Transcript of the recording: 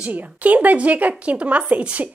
Dia. Quinta dica, quinto macete.